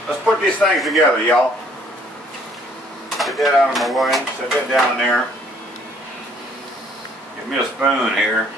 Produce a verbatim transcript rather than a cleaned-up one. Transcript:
Let's put these things together, y'all. Get that out of my way. Set that down there. Give me a spoon here.